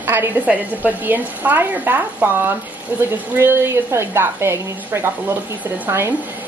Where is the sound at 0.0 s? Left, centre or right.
Right.